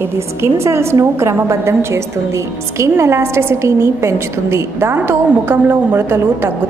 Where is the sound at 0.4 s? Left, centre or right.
Right.